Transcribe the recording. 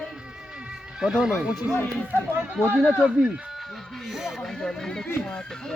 কত হলো? 25 না 24?